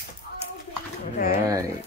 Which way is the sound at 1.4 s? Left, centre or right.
Centre.